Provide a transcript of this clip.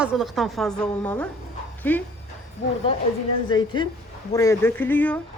Az ılıktan fazla olmalı ki burada ezilen zeytin buraya dökülüyor.